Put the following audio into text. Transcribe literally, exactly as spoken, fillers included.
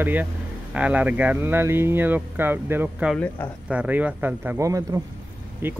Alargar la línea de los, de los cables hasta arriba, hasta el tacómetro, y